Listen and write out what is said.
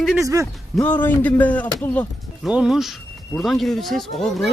İndiniz mi? Ne ara indim be Abdullah? Ne olmuş? Buradan geliyordu ses. Aa, buraya.